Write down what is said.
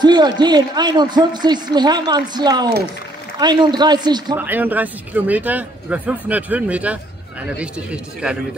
Für den 51. Hermannslauf. 31 Kilometer, über 500 Höhenmeter. Eine richtig, richtig geile Medaille.